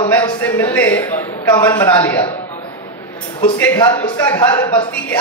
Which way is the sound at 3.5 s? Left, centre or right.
Centre.